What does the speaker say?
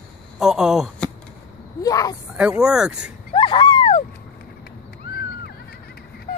Uh-oh. Yes! It worked! Woohoo!